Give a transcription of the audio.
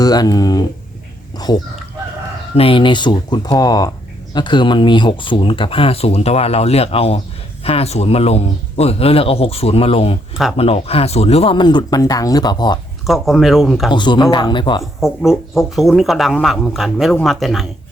คืออัน6ในสูตรคุณพ่อ ก็คือมันมี60กับ50แต่ว่าเราเลือกเอา50มาลงเอ้ยเราเลือกเอา60มาลง ครับ มันออก50หรือว่ามันหลุดมันดังหรือเปล่าพ่อ ก็ไม่รู้เหมือนกัน 60มันดังไหมพ่อ 60นี่ก็ดังมากเหมือนกัน ไม่รู้มาแต่ไหน